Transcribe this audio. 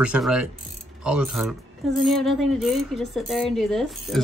right all the time. Because when you have nothing to do, you can just sit there and do this.